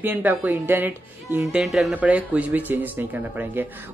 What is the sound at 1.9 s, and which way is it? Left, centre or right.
Speech, right.